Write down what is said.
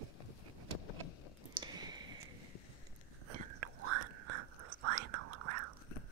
And one final round.